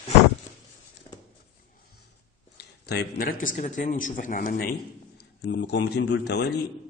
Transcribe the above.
طيب نركز كده تاني نشوف إحنا عملنا إيه. المقاومتين دول توالي.